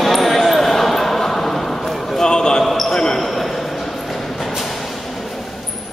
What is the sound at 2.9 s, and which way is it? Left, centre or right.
Basketball bounce, left.